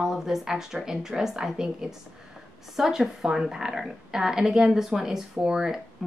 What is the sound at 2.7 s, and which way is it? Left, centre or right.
Speech, centre.